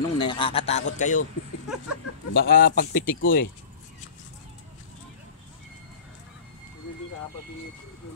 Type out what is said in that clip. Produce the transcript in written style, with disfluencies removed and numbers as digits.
Nung nakakatakot kayo. Baka pagpitik ko eh. Hindi ka.